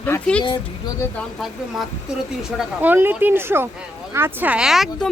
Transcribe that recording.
একদম ফিক্স। ভিডিওতে দাম থাকবে মাত্র 300 টাকা। অনলি 300। আচ্ছা, একদম।